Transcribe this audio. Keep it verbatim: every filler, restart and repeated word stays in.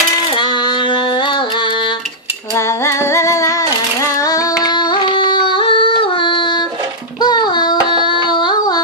La la la la la la la la la la.